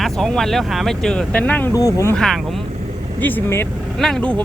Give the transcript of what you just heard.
2 วันแล้วหาไม่เจอ แต่นั่งดูผมห่างผม 20 เมตร นั่งดูผม